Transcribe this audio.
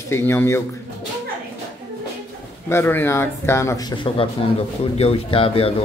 Nyomjuk. Veronikának se sokat mondok, tudja úgy kb. A.